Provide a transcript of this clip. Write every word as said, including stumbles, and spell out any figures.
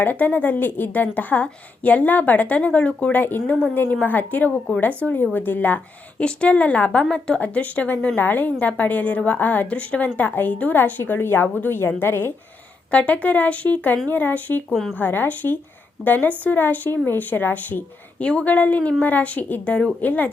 ಬಡತನದಲ್ಲಿ ಇದ್ದಂತಹ ಎಲ್ಲ ಬಡತನಗಳು ಕೂಡ ಇನ್ನು ಮುಂದೆ ನಿಮ್ಮ ಹತ್ತಿರವೂ ಕೂಡ ಸುಳಿಯುವುದಿಲ್ಲ. ಇಷ್ಟೆಲ್ಲ ಲಾಭ ಮತ್ತು ಅದೃಷ್ಟವನ್ನು ನಾಳೆಯಿಂದ ಪಡೆಯಲಿರುವ ಆ ಅದೃಷ್ಟವಂತ ಐದು ರಾಶಿಗಳು ಯಾವುದು ಎಂದರೆ ಕಟಕ ರಾಶಿ, ಕನ್ಯಾ ರಾಶಿ, ಕುಂಭ ರಾಶಿ, ಧನಸ್ಸು ರಾಶಿ, ಮೇಷರಾಶಿ. ಇವುಗಳಲ್ಲಿ ನಿಮ್ಮ ರಾಶಿ ಇದ್ದರೂ ಇಲ್ಲದೆ.